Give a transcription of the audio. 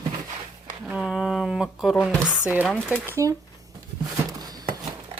Макарони з сиром такі.